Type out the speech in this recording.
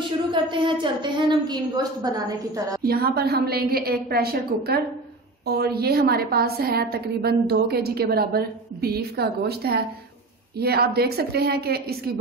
शुरू करते हैं, चलते हैं नमकीन गोश्त बनाने की तरफ। यहाँ पर हम लेंगे एक प्रेशर कुकर और ये हमारे पास है तकरीबन 2 kg के बराबर बीफ का गोश्त है। ये आप देख सकते हैं कि इसकी।